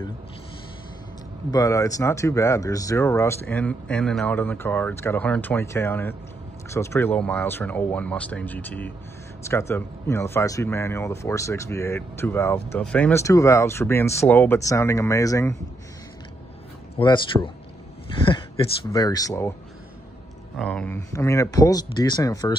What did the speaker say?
But it's not too bad. There's zero rust in and out on the car. It's got 120K on it, so it's pretty low miles for an 01 Mustang GT. It's got the, you know, the 5-speed manual, the 4.6 V8, 2-valve, the famous 2 valves for being slow but sounding amazing. Well, that's true. It's very slow. I mean, it pulls decent in first.